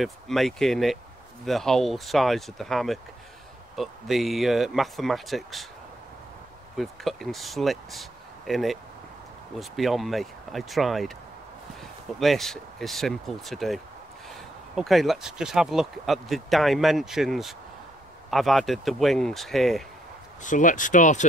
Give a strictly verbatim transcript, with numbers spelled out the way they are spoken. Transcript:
Of making it the whole size of the hammock, but the uh, mathematics with cutting slits in it was beyond me. I tried, but this is simple to do. Okay, let's just have a look at the dimensions. I've added the wings here. So let's start at